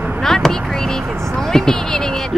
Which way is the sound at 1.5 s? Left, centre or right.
Centre.